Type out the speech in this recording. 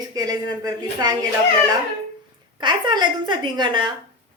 केल्याच्या नंतर ती सांगेल आपल्याला. काय चाललंय तुमचा धिंगाणा?